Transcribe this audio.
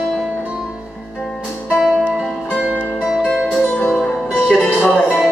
Parce qu'il y a du travail.